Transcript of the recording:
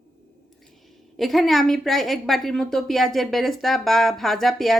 এখানে আমি প্রায় এক বাটির মতো পেঁয়াজের বেরেস্তা বা ভাজা পেঁয়াজ।